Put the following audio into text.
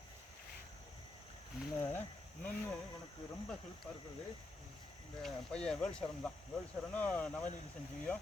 இதில் இன்னொன்று எனக்கு ரொம்ப ஹெல்ப்பாக இருக்கிறது இந்த பையன் வேல்சரன் தான். வேல்சரனும் நவநீதி சஞ்சீவியும்.